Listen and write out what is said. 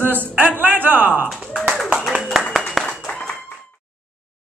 Atlanta!